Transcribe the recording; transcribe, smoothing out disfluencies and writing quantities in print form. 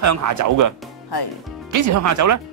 向下走嘅。幾時向下走咧？